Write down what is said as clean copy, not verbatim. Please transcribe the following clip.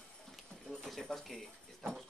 Queremos que sepas que estamos.